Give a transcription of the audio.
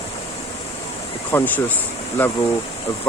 The conscious level of